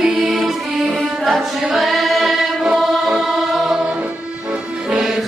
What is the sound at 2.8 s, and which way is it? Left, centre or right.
Music, centre.